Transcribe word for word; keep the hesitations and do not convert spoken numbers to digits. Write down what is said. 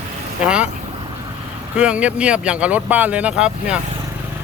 นะฮะ เครื่องเงียบๆอย่างกับรถบ้านเลยนะครับเนี่ย